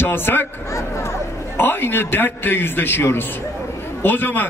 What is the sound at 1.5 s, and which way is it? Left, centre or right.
A man's voice, left.